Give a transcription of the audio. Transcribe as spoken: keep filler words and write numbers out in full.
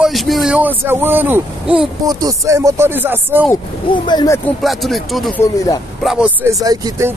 dois mil e onze é o ano, um ponto seis motorização, o mesmo é completo de tudo, família. Pra vocês aí que tem